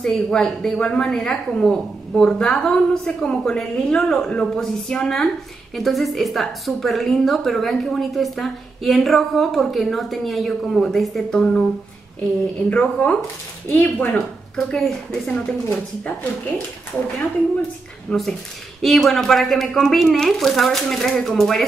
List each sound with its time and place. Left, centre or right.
0.0 s a woman's voice: centre
12.6 s speech: centre
14.7 s a woman's voice: centre
18.1 s a woman's voice: centre
18.8 s a woman's voice: centre